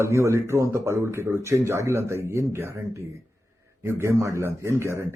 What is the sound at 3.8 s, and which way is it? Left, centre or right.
Speech, right.